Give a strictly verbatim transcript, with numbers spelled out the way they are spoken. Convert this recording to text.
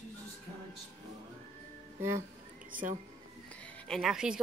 Yeah, so, and now she's